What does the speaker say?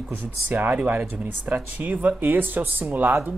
Judiciário, área administrativa. Este é o simulado